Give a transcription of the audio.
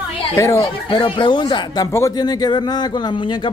Pero pregunta, tampoco tiene que ver nada con las muñecas.